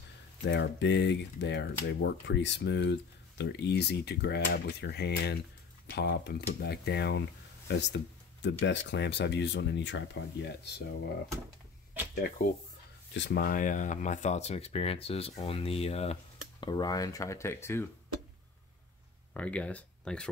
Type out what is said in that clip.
They are big. They work pretty smooth. They're easy to grab with your hand, pop and put back down. That's the best clamps I've used on any tripod yet. So yeah, cool. Just my thoughts and experiences on the Orion TriTeq 2. All right, guys. Thanks for